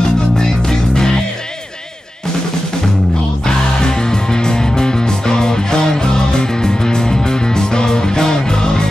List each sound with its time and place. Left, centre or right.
0.4 s music: left
3.4 s music: left